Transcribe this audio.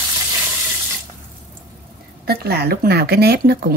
Tức là lúc nào cái nếp nó cũng.